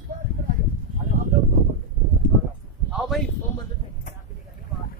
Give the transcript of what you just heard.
आओ भाई, फॉर्म भर देते हैं।